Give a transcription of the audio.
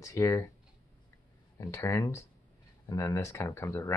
Here and turns, and then this kind of comes around.